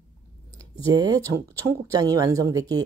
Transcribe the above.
이제 청국장이 완성됐기.